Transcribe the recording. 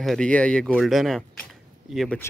हरी है, ये गोल्डन है, ये बच्चा।